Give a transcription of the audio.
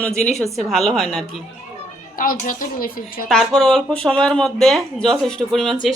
জিনিস হচ্ছে ভালো হয় না আর কি। তাও যতটুকু হয়েছে। তারপর অল্প সময়ের মধ্যে যথেষ্ট পরিমাণ চেষ্টা।